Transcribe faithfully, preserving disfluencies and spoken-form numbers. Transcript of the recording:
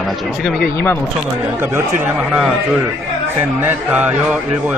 안 하죠. 지금 이게 이만 오천 원이야. 그러니까 몇 줄이냐면 하나, 둘, 셋, 넷, 다, 여, 일곱,